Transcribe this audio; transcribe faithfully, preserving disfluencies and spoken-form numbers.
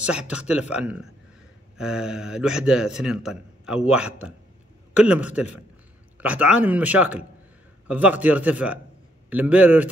السحب تختلف عن الوحدة اثنين طن أو واحد طن، كلهم يختلفن. راح تعاني من مشاكل، الضغط يرتفع، الامبير.